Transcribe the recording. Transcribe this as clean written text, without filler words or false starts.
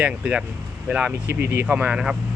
จ้งเตือนเวลามีคลิปดีๆเข้ามานะครับ